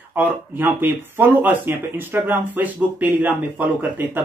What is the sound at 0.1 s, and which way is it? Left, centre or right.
Speech, right.